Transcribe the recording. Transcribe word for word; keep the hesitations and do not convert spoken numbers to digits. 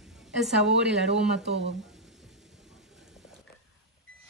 El sabor, el aroma, todo.